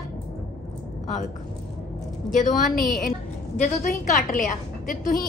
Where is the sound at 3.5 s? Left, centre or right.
Left.